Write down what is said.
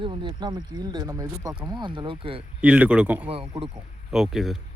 இது வந்து economic yield நம்ம எதிர்பார்க்குறோமோ அந்த அளவுக்கு ஈல்டு கொடுக்கும். கொடுக்கும். Okay sir.